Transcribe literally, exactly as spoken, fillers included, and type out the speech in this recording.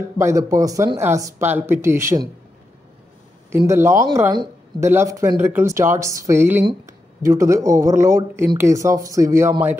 By the person as palpitation. In the long run, the left ventricle starts failing due to the overload in case of severe mitral.